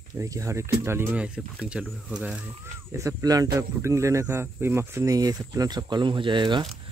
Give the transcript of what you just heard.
देखिए हर एक डाली में ऐसे फ्रूटिंग चालू हो गया है। ये सब प्लांट फ्रूटिंग लेने का कोई मकसद नहीं है, ये सब प्लांट सब कलम हो जाएगा।